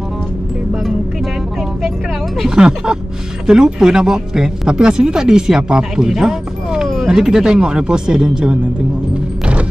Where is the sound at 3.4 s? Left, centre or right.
Right.